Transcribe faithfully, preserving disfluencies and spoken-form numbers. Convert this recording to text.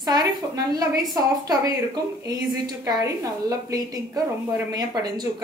Sorry நல்லாவே சாஃப்டாகவே இருக்கும், easy to carry, நல்ல ப்ளீட்டிங்க்கு ரொம்ப அருமையாக படிஞ்சு.